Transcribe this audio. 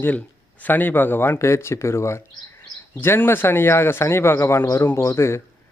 சனி பகவான் பெயர்ச்சி பெறுவார். ஜென்ம சனியாக சனி பகவான் வரும்போது